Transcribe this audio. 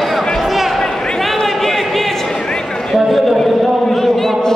Победу одержал еще.